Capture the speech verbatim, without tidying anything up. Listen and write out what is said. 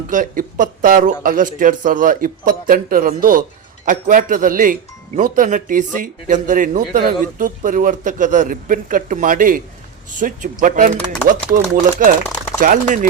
ಇಪ್ಪತ್ತಾರು ಆಗಸ್ಟ್ ಎರಡು ಸಾವಿರದ ಇಪ್ಪತ್ತೆಂಟರಂದು ಅಕ್ವಾಟದಲ್ಲಿ ನೂತನ ಟಿಸಿ ಎಂದರೆ ನೂತನ ವಿದ್ಯುತ್ ಪರಿವರ್ತಕದ ರಿಬ್ಬನ್ ಕಟ್ ಮಾಡಿ ಸ್ವಿಚ್ ಬಟನ್ ಒತ್ತುವ ಮೂಲಕ ಚಾಲನೆ.